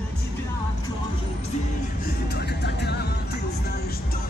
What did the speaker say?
Тебя откроет дверь, и только тогда ты узнаешь, что.